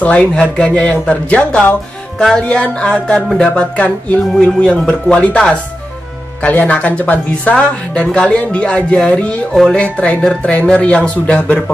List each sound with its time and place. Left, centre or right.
0.0 s speech: centre